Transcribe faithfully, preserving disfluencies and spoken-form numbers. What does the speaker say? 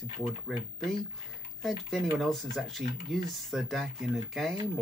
Board Rev B. And if anyone else has actually used the D A C in a game.